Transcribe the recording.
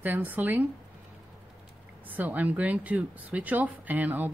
Stencilling. So I'm going to switch off and I'll